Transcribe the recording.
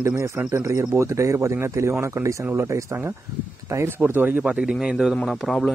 ரெண்டுமே front and rear both tyre பார்த்தீங்கன்னா தெளிவான கண்டிஷனில் உள்ள டயர்ஸ் தாங்க. டயர்ஸ் பொறுத்த வரைக்கும் பார்த்துக்கிட்டிங்கன்னா எந்த விதமான ப்ராப்ளம்.